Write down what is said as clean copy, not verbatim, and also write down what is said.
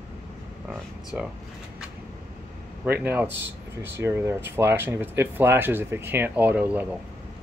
All right, so right now it's, if you see over there, it's flashing. If it flashes if it can't auto level.